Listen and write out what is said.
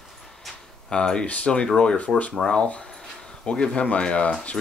You still need to roll your force morale. We'll give him a, should